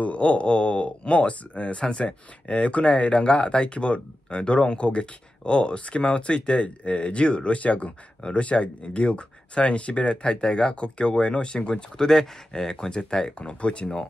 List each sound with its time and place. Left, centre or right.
0.0 s speech: left
8.2 s speech: left
12.0 s speech: centre; by 13.8 s left